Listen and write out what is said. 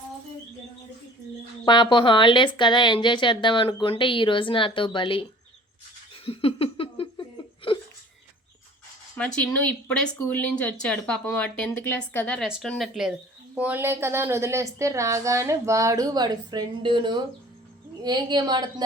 పాపం హాలిడేస్ కదా, ఎంజాయ్ చేద్దాం అనుకుంటే ఈ రోజు నాతో బలి. మా చిన్ను ఇప్పుడే స్కూల్ నుంచి వచ్చాడు. పాపం వాడు 10th class కదా, రెస్ట్ ఉండట్లేదు. ఫోన్లే కదా అని వదిలేస్తే రాగానే వాడు వాడి ఫ్రెండును ఏం గేమ్ ఆడుతున్నారు.